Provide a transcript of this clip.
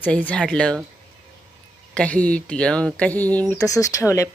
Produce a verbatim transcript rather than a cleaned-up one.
झाडलं, काही काही मी तसंच ठेवलं आहे.